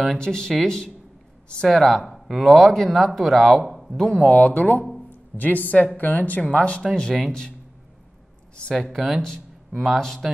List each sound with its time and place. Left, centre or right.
0.0 s speech: centre
4.3 s speech: left
6.9 s speech: centre
8.9 s speech: centre